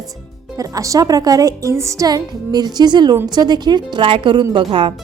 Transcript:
तर अशा प्रकारे इन्स्टंट मिरचीचं लोणचं देखील ट्राय करून बघा.